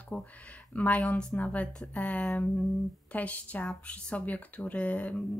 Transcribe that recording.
Mając nawet teścia przy sobie, który